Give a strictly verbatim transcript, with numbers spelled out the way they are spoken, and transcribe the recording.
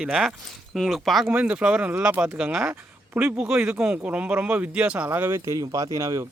உங்களுக்கு பார்க்கும்போது இந்த ஃப்ளவரை நல்லா பார்த்துக்கோங்க. புளிப்புக்கும் இதுக்கும் ரொம்ப ரொம்ப வித்தியாசம் அழகாகவே தெரியும் பார்த்தீங்கன்னாவே.